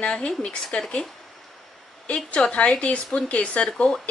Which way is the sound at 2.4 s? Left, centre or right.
Left.